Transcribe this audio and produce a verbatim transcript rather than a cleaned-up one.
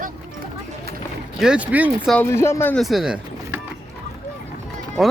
Geç bin, sallayacağım ben de seni.